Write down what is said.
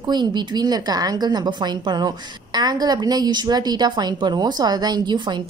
இன் பிட்வீனில் இருக்க ஆங்கிள் நம்ம ஃபைண்ட் பண்ணணும். ஆங்கிள் அப்படின்னா யூஸ்வலாக டீட்டா ஃபைண்ட் பண்ணுவோம். ஸோ அதை தான் இங்கேயும் ஃபைண்ட்.